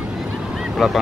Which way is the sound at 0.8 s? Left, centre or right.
Centre.